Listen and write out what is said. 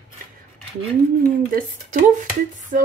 Das duftet so.